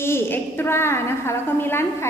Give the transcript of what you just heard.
เอ็กตร้านะคะ แล้วก็มีร้านขาย